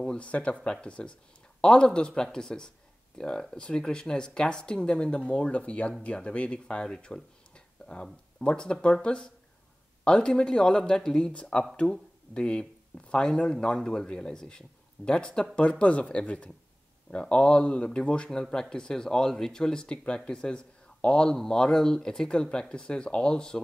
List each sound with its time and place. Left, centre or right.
0.0 s a man's voice: centre